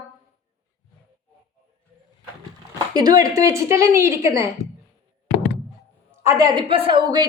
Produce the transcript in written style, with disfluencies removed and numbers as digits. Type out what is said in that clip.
ഇതും എടുത്തു വെച്ചിട്ടല്ലേ നീ ഇരിക്കുന്നേ? അതെ, അതിപ്പോ സൗകര്യം.